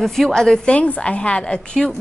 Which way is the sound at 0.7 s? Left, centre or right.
Left.